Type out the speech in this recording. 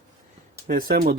Несемо.